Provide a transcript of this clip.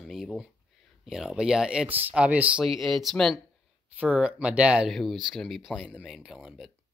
Evil. You know, but yeah, it's obviously, it's meant for my dad, who's going to be playing the main villain, but